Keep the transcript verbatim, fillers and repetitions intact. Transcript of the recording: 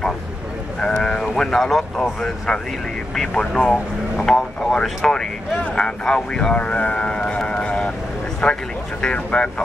Uh, when a lot of Israeli people know about our story and how we are uh, struggling to turn back.